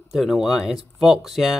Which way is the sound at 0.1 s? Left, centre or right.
Centre.